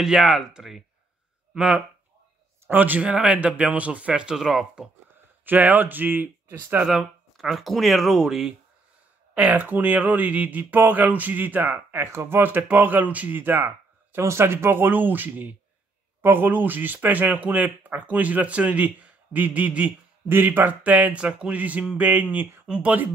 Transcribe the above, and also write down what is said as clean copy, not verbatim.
Gli altri. Ma oggi veramente abbiamo sofferto troppo. Cioè, oggi c'è stata alcuni errori di poca lucidità. Ecco, a volte poca lucidità. Siamo stati poco lucidi, specie in alcune situazioni di ripartenza, alcuni disimpegni, un po' di